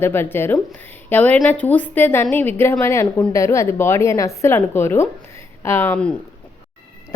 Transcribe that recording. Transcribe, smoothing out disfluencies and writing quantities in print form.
భద్రపరిచారు. ఎవరైనా చూస్తే దాన్ని విగ్రహం అని అనుకుంటారు, అది బాడీ అని అస్సలు అనుకోరు.